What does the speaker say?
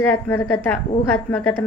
సృజనాత్మకత, ఊహాత్మకత.